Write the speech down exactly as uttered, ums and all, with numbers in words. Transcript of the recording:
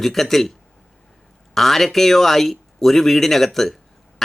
ചുരുക്കത്തിൽ ആരൊക്കെയോ ആയി ഒരു വീടിനകത്ത്.